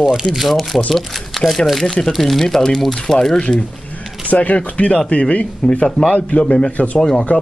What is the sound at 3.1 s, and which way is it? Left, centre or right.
Speech, left.